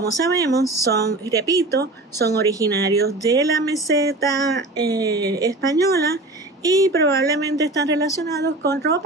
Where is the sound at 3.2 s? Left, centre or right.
Centre.